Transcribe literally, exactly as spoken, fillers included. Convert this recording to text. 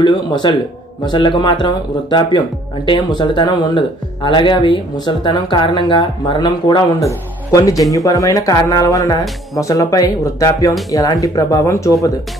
మొసళ్ళు. మొసళ్లకు మాత్రం వృద్ధాప్యం అంటే ముసలితనం ఉండదు. అలాగే అవి ముసలితనం కారణంగా మరణం కూడా ఉండదు. కొన్ని జన్యుపరమైన కారణాల వలన మొసళ్లపై వృద్ధాప్యం ఎలాంటి ప్రభావం చూపదు.